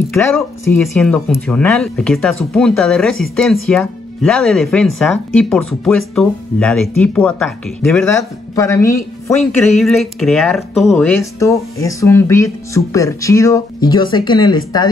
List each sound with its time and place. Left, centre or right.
0.1 s speech: centre
9.4 s speech: centre